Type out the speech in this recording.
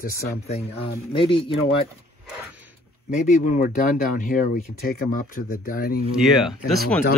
To something. Maybe, you know what? Maybe when we're done down here, we can take them up to the dining room. Yeah, this one.